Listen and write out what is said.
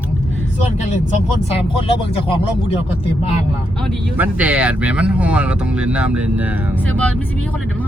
ส่วนกันเล่นสองคนสามคนแล้วเบิ่งเจ้าของลงผู้เดียวก็เต็มอ่างล่ะ เอาดีอยู่ มันแดดแหมมันฮ้อนก็ต้องเล่นน้ำเล่นหยัง เสือบอลไม่ใช่มีคนเล่นน้ำ